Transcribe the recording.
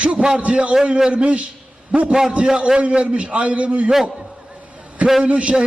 Şu partiye oy vermiş, bu partiye oy vermiş ayrımı yok. Köylü şehir.